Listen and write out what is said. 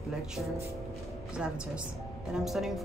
Lecture because I have a test. Then I'm studying.